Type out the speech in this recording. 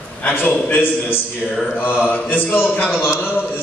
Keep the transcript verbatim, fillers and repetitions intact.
Actual business here. Uh, Isabel Catalano.